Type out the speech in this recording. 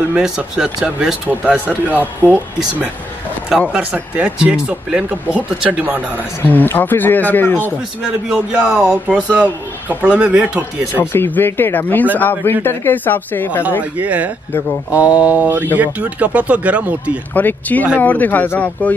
में सबसे अच्छा वेस्ट होता है सर आपको इसमें आप कर सकते हैं। चेक्स और प्लेन का बहुत अच्छा डिमांड आ रहा है sir. Office wear के ऑफिस वेयर भी हो गया और थोड़ा सा कपड़े में वेट होती है sir. Okay, weighted means आप विंटर के हिसाब से ये फैब्रिक ये है देखो। और ये ट्वीट कपड़ा तो गर्म होती है। और एक चीज मैं और दिखा देता हूँ आपको।